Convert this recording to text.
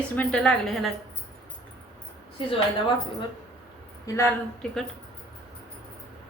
20 मिनटं लागले ह्याला शिजवायला वाफेवर. हे लाल तिखट.